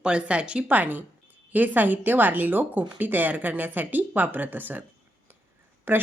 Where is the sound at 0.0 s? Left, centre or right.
Right.